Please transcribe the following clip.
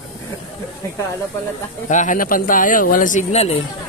Naghahanap pala tayo. Hahanapan tayo, walang signal eh.